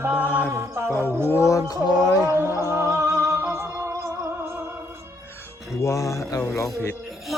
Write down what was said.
บ้านเฝ้าห่วงคอยหา ว่าเอาร้องผิด